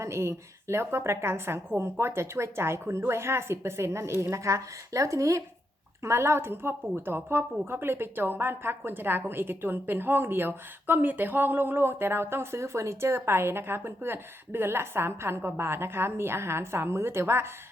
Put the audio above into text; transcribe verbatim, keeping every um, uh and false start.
นั่นเอง แล้วก็ประกันสังคมก็จะช่วยจ่ายคุณด้วย ห้าสิบเปอร์เซ็นต์นั่นเองนะคะ แล้วทีนี้ มาเล่าถึงพ่อปู่ต่อพ่อปู่เขาก็เลยไปจองบ้านพักคนชราของเอกชนเป็นห้องเดียว ก็มีแต่ห้องโล่งๆ แต่เราต้องซื้อเฟอร์นิเจอร์ไปนะคะ เพื่อนๆ เดือนละ สามพัน กว่าบาทนะคะ มีอาหาร สาม มื้อแต่ว่า